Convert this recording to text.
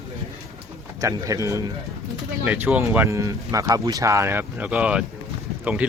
จันทร์เพ็ญ ในช่วงวันมาฆบูชานะครับ แล้วก็ ตรงที่